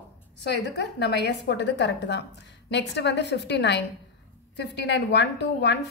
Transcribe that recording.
So இதுக்கு நம்ம S போட்டது கரெக்டு தான். நெக்ஸ்ட் வந்து 59 59 1 2 1.